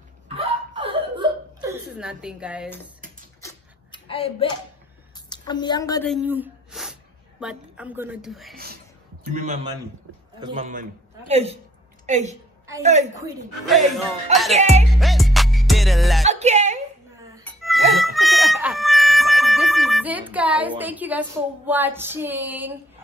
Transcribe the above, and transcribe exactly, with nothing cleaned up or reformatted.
This is nothing, guys. I bet I'm younger than you, but I'm gonna do it. Give me my money. That's my money. Hey, hey, I hey, quitting. Hey. Okay. Okay. Nah. This is it, guys. Thank you guys for watching.